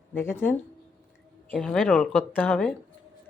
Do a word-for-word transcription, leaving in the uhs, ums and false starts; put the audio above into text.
দেখেছেন, এভাবে রোল করতে হবে।